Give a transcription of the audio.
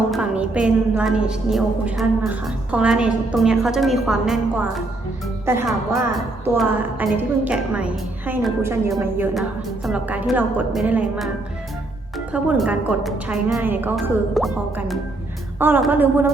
ฝั่งนี้เป็น Laneige Neo Cushion นะคะ ของ Laneige ตรงเนี้ยเขาจะมีความแน่นกว่า แต่ถามว่าตัวอันนี้ที่เพิ่งแกะใหม่ให้เนื้อ cushion เยอะไหมเยอะนะคะสำหรับการที่เรากดไม่ได้แรงมาก ถ้าพูดถึงการกดใช้ง่ายเนี่ยก็คือพอๆกัน อ้อเราก็ลืมพูด